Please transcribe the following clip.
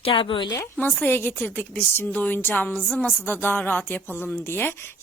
Gel böyle. Masaya getirdik biz şimdi oyuncağımızı, masada daha rahat yapalım diye.